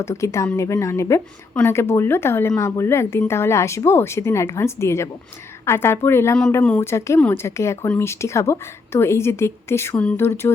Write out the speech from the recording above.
কত কী দাম নেবে না নেবে। ওনাকে বললো, তাহলে মা বললো একদিন তাহলে আসবো, সেদিন অ্যাডভান্স দিয়ে যাব। আর তারপর এলাম আমরা মৌচাকে। মৌচাকে এখন মিষ্টি খাবো। তো এই যে দেখতে সৌন্দর্য।